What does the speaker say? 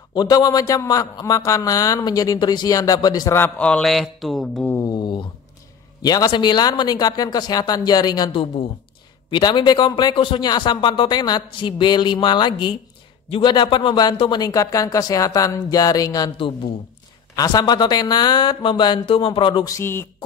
Untuk memecah makanan menjadi nutrisi yang dapat diserap oleh tubuh. Yang kesembilan, meningkatkan kesehatan jaringan tubuh. Vitamin B kompleks khususnya asam pantotenat, si B5 lagi, juga dapat membantu meningkatkan kesehatan jaringan tubuh. Asam pantotenat membantu memproduksi